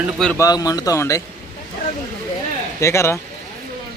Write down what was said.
రెండు పొయ్యిలు బాగా మండుతూ ఉండే. ఏకర్రా?